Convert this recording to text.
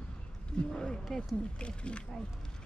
Joj, pet mi, pet mi, hajde.